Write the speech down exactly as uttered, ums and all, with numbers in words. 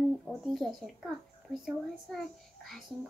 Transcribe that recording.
어디 계실까? 벌써 회사에 가신